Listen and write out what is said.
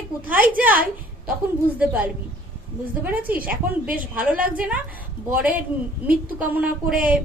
কোথায় যায় তখন বুঝতে পারবি, বুঝতে পেরেছিস? এখন বেশ ভালো লাগছে না বরের মৃত্যু কামনা করে।